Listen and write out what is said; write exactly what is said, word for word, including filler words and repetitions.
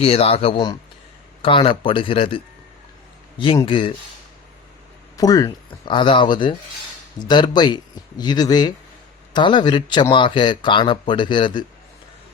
தாகவும் காணப்படுகிறது. இங்கு புல், அதாவது தர்பை, இதுவே தல விருட்சமாக காணப்படுகிறது.